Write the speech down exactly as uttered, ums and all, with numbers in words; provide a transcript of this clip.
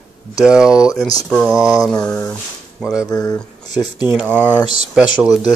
Dell Inspiron or whatever fifteen R Special Edition.